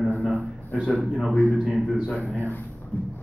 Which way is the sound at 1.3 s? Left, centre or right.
Left.